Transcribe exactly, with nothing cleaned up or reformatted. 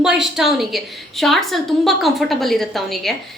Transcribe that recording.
ಇಷ್ಟ ಅವನಿಗೆ. ಶಾರ್ಟ್ಸಲ್ಲಿ ತುಂಬ ಕಂಫರ್ಟಬಲ್ ಇರುತ್ತೆ ಅವನಿಗೆ.